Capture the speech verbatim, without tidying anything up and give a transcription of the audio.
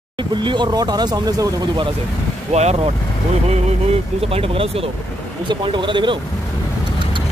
बुल्ली और रॉट आ रहा है सामने से, वो देखो दोबारा से, वो आया रॉट। ओए होए होए होए, मुंह से पानी टपक रहा है उसके, तो मुंह से पानी टपक रहा है, देख रहे हो।